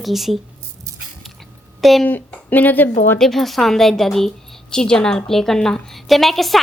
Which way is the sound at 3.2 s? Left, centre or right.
Centre.